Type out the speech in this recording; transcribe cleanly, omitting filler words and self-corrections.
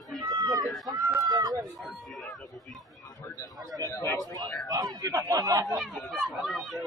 Get one of them.